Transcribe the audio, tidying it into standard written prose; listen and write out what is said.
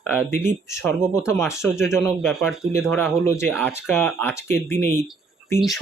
দিলীপ, সর্বপ্রথম আশ্চর্যজনক ব্যাপার তুলে ধরা হলো যে আজকের দিনেই 300।